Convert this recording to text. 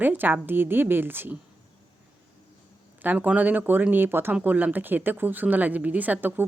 চাপ দিয়ে দিয়ে বেলছি। তা আমি কোনোদিনও করিনি, এই প্রথম করলাম। তো খেতে খুব সুন্দর লাগছে। বিদিশার তো খুব।